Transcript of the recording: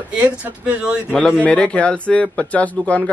एक छत पे जो इतनी डिजाइन मतलब मेरे वहां पर। ख्याल से 50 दुकान का।